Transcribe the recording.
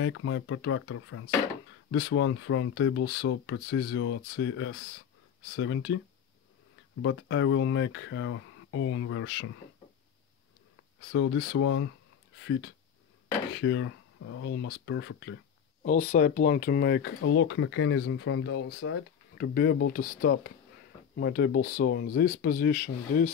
Make my protractor fence. This one from table saw Precizio CS70, but I will make our own version. So this one fit here almost perfectly. Also, I plan to make a lock mechanism from downside to be able to stop my table saw in this position, this.